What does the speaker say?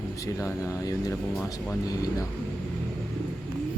Sila na ayaw nila pumasok kanina.